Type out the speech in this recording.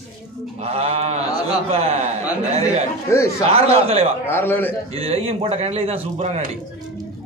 Super. Very good. ஏய், வேற level தலைவா. வேற லெவல். இது வரைக்கும் போட்ட கண்ணாடி தான் சூப்பரான கண்ணாடி.